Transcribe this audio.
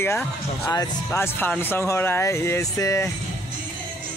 आज फंक्शन हो रहा है, ऐसे।